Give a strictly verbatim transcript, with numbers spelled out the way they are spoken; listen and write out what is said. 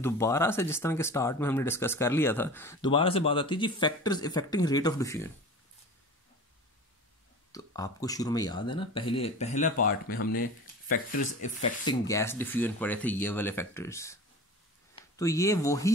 दोबारा से जिस तरह के स्टार्ट में हमने डिस्कस कर लिया था, दोबारा से बात आती है जी factors affecting rate of diffusion। तो आपको शुरू में याद है ना, पहले पहला पार्ट में हमने factors affecting gas diffusion पढ़े थे, ये वाले फैक्टर्स। तो ये वही।